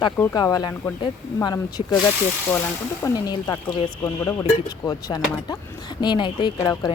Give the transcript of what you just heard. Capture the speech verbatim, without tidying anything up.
తక్కువ కావాలనుకుంటే, మనం చిక్కగా చేసుకోవాలనుకుంటే కొన్ని నీళ్ళు తక్కువ వేసుకొని కూడా ఉడికించుకోవచ్చు అనమాట. నేనైతే ఇక్కడ ఒక.